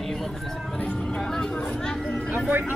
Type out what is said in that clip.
40.